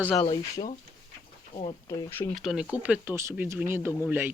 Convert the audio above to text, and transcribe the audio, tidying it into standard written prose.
Казала і все. От, то якщо ніхто не купить, то собі дзвоніть, домовляйте.